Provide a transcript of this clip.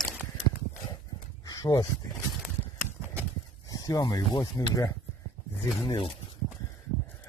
Шостий, сьомий, восьмий вже зігнив.